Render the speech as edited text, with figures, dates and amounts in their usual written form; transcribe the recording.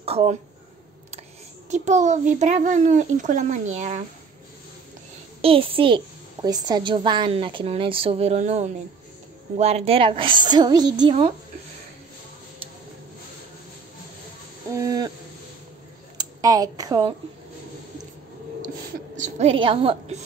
Ecco, tipo vibravano in quella maniera. E se questa Giovanna, che non è il suo vero nome, guarderà questo video, ecco, speriamo.